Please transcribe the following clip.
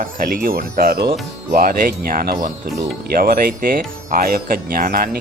కలిగి ఉంటారో వారే జ్ఞానవంతులు. ఎవరైతే ఆ యొక్క జ్ఞానాన్ని